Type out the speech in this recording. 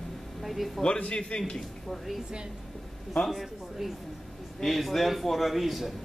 Maybe for What is he thinking? For reason. He's Huh? there for reason. He is there for a reason.